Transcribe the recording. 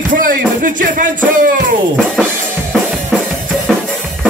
Crane, Mr. Jeff Ansell.